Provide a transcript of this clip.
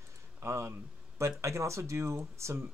But I can also do some